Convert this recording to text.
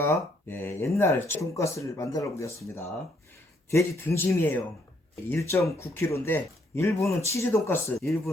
예, 옛날 돈가스를 만들어 보겠습니다. 돼지 등심이에요. 1.9kg인데 일부는 치즈 돈가스, 일부는.